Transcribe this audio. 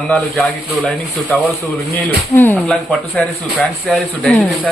లంగాలు, జాకెట్లు, linings, towels, లుంగీలు, అట్లాగే పట్టు శారీస్, fancy saris, daily.